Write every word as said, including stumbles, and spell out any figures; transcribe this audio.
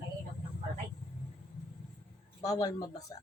Bawal mabasa.